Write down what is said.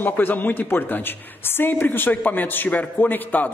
Uma coisa muito importante, sempre que o seu equipamento estiver conectado